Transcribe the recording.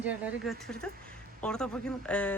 Tencereleri götürdü. Orada bugün.